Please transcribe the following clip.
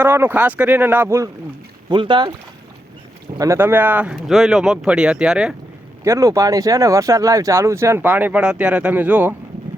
કરવાનું ખાસ કરીને ના ભૂલતા. અને તમે આ જોઈ લો મગફળી અત્યારે કેટલું પાણી છે અને વરસાદ લાઈવ ચાલુ છે અને પાણી પણ અત્યારે તમે જુઓ.